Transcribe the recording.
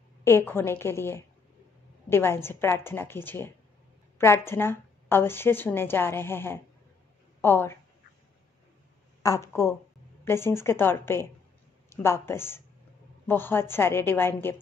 एक होने के लिए डिवाइन से प्रार्थना कीजिए। प्रार्थना अवश्य सुने जा रहे हैं और आपको ब्लेसिंग्स के तौर पे वापस बहुत सारे डिवाइन गिफ्ट।